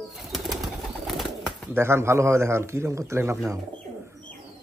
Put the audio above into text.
দেখান, ভালোভাবে দেখান, কীরকম করতে লাগেন আপনি।